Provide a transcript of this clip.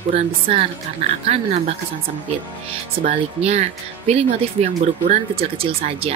Ukuran besar karena akan menambah kesan sempit. Sebaliknya, pilih motif yang berukuran kecil-kecil saja.